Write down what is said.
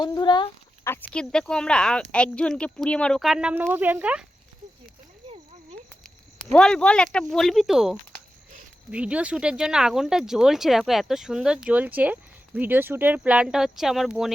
বন্ধুরা, আজকে দেখো আমরা একজনকে পুড়িয়ে মারবো। কার নাম নেবো প্রিয়াঙ্কা? বল বল, একটা বলবি তো। ভিডিও শ্যুটের জন্য আগুনটা জ্বলছে, দেখো এত সুন্দর জ্বলছে। ভিডিও শ্যুটের প্ল্যানটা হচ্ছে আমার বোনের।